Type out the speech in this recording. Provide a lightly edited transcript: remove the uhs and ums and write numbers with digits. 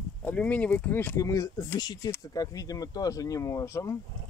Алюминиевой крышкой мы защититься, как видимо, тоже не можем.